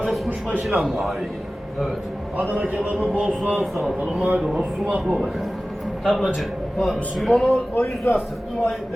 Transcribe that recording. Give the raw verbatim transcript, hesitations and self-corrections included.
Kuşbaşıyla daha iyi. Evet. Adana kebabı bol soğan salatalı, maydanoz, sumaklı olacak. Tablacı. Bak, limonu o yüzden sıktım.